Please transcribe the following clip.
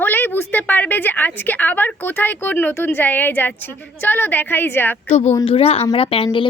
তাহলেই বুঝতে পারবে যে আজকে আবার কোথায় কোন নতুন জায়গায় যাচ্ছি। চলো দেখাই যাক। তো বন্ধুরা, আমরা প্যান্ডেলে।